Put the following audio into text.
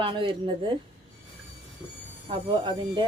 ആണ് വരുന്നത്. അപ്പോൾ അതിന്റെ